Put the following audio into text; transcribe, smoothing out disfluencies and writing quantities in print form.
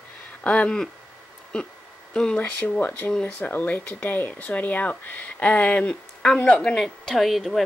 Unless you're watching this at a later date, it's already out. I'm not going to tell you the